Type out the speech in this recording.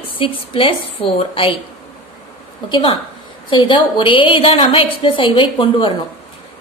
6 plus 4i. ஓகேவா? So இதை ஒரே இதாக நாம எக்ஸ் பிளஸ் ஐஒய் கொண்டு வரணும்.